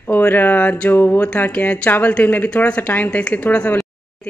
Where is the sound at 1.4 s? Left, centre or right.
Left.